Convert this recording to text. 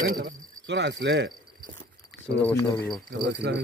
انت بسرعة يا اسلام. بسم الله ما شاء الله. يلا اسلام.